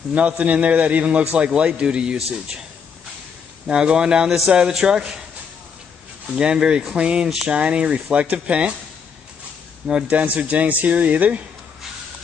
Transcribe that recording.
Nothing in there that even looks like light duty usage. Now going down this side of the truck, again, very clean, shiny, reflective paint. No dents or dings here either.